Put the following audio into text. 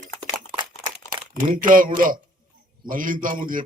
ఇంకా కూడా మళ్ళీ ఇంతకుముందు.